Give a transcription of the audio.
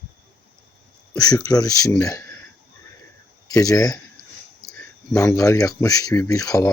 Işıklar içinde gece mangal yakmış gibi bir hava.